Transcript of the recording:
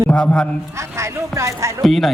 กุมภาพันธ์ ถ่ายรูปหน่อยถ่ายรูป ปีไหน